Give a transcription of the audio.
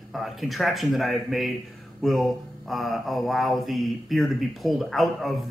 Contraption that I have made will allow the beer to be pulled out of